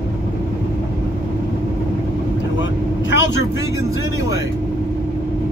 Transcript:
You know what? Cows are vegans anyway.